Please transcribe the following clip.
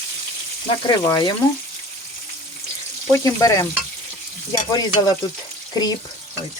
Накриваємо. Потім беремо, я порізала тут кріп. Ой,